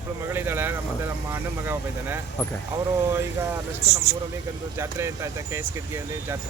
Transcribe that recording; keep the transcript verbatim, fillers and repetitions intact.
ಒಬ್ಳು ಮಗಳಿದ್ದಾಳೆ, ಮತ್ತೆ ನಮ್ಮ ಅಣ್ಣನ ಮಗ ಒಬ್ಬ ಇದ್ದಾನೆ. ಓಕೆ. ಅವರು ಈಗ ನೆಕ್ಸ್ಟ್ ನಮ್ಮೂರಲ್ಲಿ ಒಂದು ಜಾತ್ರೆ ಅಂತ ಐತೆ, ಕೆ ಎಸ್ ಕಿದ್ಗಿಯಲ್ಲಿ ಜಾತ್ರೆ.